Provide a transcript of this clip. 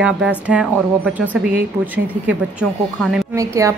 Best हैं। और वो बच्चों से भी यही पूछ रही थी कि बच्चों को खाने में क्या।